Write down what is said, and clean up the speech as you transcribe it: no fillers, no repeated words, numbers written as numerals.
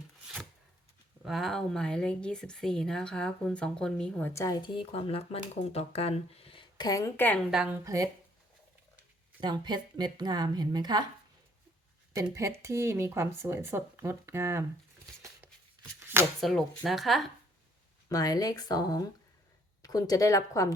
ว้าว หมายเลข 24 นะคะ คุณสองคนมีหัวใจที่ความรักมั่นคงต่อกัน แข็งแกร่งดังเพชร ดังเพชรเม็ดงามเห็นไหมคะ เป็นเพชรที่มีความสวยสดงดงาม บทสรุปนะคะ หมายเลข2คุณจะได้รับความ